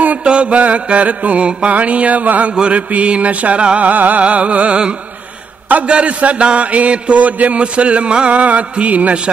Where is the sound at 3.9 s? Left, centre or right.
Right.